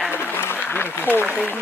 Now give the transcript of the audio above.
Holding.